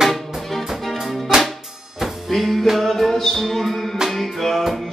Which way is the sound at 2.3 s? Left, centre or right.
Centre.